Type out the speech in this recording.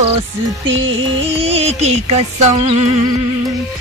दोस्ती की कसम।